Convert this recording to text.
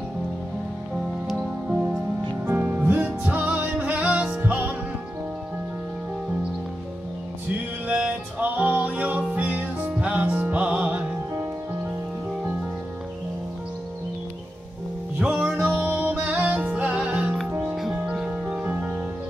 The time has come to let all your fears pass by. You're no man's land.